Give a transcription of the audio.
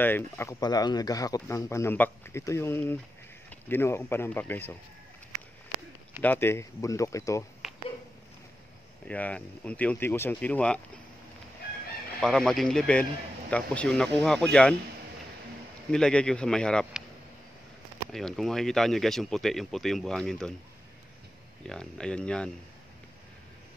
Ako pala ang naghahakot ng panambak. Ito yung ginawa kong panambak, guys. Oh. Dati, bundok ito. Ayan, unti-unti ko siyang kinuha para maging level. Tapos yung nakuha ko dyan, nilagay ko sa may harap. Ayun, kung makikita nyo guys, yung puti yung buhangin doon. Ayan, ayan yan.